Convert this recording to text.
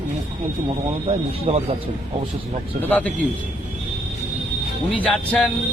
মুখ্যমন্ত্রী মমতা বন্দ্যোপাধ্যায় মুর্শিদাবাদ যাচ্ছেন অবশেষে সবশেষে। তাতে কি হয়েছে? উনি যাচ্ছেন।